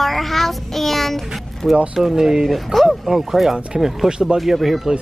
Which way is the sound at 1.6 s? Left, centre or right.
Centre.